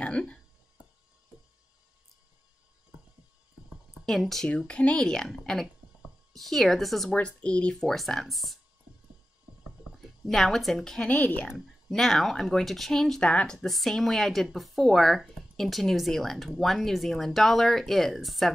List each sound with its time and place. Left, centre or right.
0.0 s a sound: centre
4.0 s a woman's voice: centre
7.1 s a woman's voice: centre
7.7 s speech: centre
10.2 s speech: centre
11.1 s speech: centre
11.4 s speech: centre